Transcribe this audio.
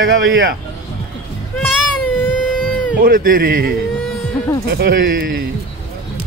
भैया। अरे तेरी।